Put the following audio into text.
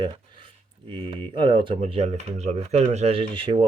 Ale o tym oddzielny film zrobię. W każdym razie dzisiaj.